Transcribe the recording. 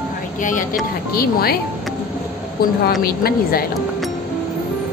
আৰু এতিয়া ইয়াতে ঢাকি মই 15 মিনিটমান সিজাই ল'ম।